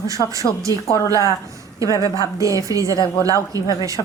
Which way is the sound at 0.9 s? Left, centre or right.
Left.